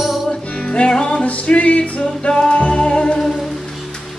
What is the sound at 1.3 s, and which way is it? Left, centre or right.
Music, left.